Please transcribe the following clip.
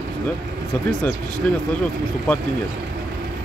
Да? Соответственно, впечатление сложилось, что партии нет.